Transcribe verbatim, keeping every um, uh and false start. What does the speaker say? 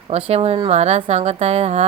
असे म्हणून महाराज सांगत आहे. हा.